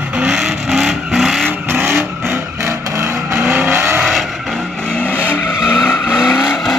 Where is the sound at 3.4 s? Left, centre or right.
Right.